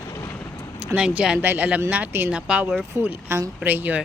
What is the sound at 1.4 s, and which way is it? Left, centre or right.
Speech, right.